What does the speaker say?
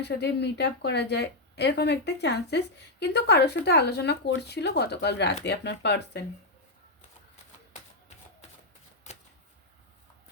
সাথে meet up করা যায়, এরকম একটা চান্সেস কিন্তু কারোর সাথে আলোচনা করছিল গতকাল রাতে আপনার পার্সন।